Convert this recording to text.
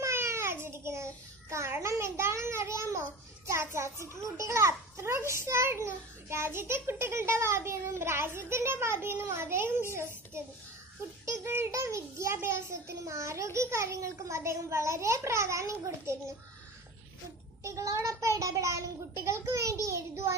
ആചരിക്കുന്നത്. കാരണം എന്താണെന്നറിയാമോ? ചാച്ചാജിക്ക് കുട്ടികൾ അത്ര ഇഷ്ടമായിരുന്നു. രാജ്യത്തെ കുട്ടികളുടെ ഭാവിയെന്നും രാജ്യത്തിന്റെ ഭാവിയെന്നും അദ്ദേഹം വിശ്വസിച്ചിരുന്നു. കുട്ടികളുടെ വിദ്യാഭ്യാസത്തിനും ആരോഗ്യ കാര്യങ്ങൾക്കും അദ്ദേഹം വളരെ പ്രാധാന്യം കൊടുത്തിരുന്നു. കുട്ടികളോടൊപ്പം ഇടപെടാനും കുട്ടികൾക്ക് വേണ്ടി എഴുതുവാനും.